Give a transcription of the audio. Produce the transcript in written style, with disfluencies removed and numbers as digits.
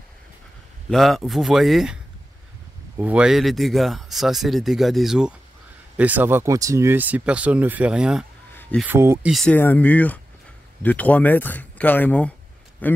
Là, vous voyez les dégâts. Ça, c'est les dégâts des eaux. Et ça va continuer si personne ne fait rien. Il faut hisser un mur de 3 mètres, carrément. Un